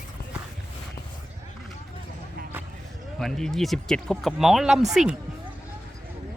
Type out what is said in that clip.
วันที่ 27 พบกับหมอลำซิ่ง